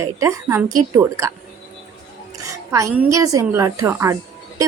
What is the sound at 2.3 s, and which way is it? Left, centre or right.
A woman's voice, centre.